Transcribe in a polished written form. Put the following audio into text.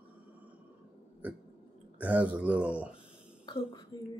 It has a little Coke flavor.